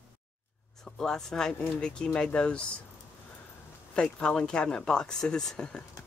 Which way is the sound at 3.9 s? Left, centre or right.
Centre.